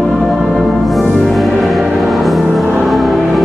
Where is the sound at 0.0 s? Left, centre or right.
Centre.